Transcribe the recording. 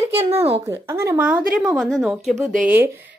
എന്ന് നോക്ക്. അങ്ങനെ മാധുരിമ വന്ന് നോക്കിയപ്പോ ദേ